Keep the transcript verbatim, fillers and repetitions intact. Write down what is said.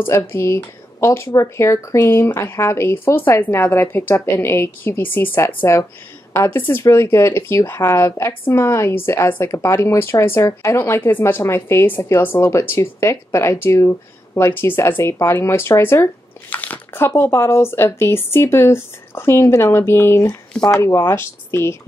Of the Ultra Repair Cream. I have a full size now that I picked up in a Q V C set, so uh, this is really good if you have eczema. I use it as like a body moisturizer. I don't like it as much on my face. I feel it's a little bit too thick, but I do like to use it as a body moisturizer. Couple bottles of the Seabooth Clean Vanilla Bean Body Wash. It's the